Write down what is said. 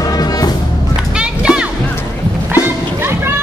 And down.